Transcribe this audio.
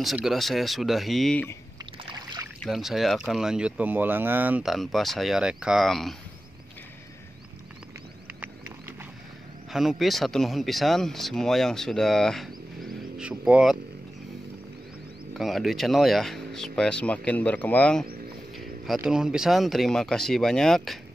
Segera saya sudahi dan saya akan lanjut pembolangan tanpa saya rekam. Hanupis satu nuhun pisan semua yang sudah support Kang Aduy Channel ya, supaya semakin berkembang. Hatur nuhun pisan, terima kasih banyak.